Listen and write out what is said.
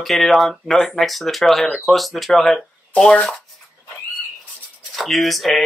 Located on next to the trailhead or close to the trailhead, or use a